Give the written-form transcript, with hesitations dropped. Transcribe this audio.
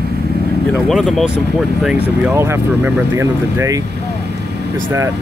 You know, one of the most important things that we all have to remember at the end of the day is that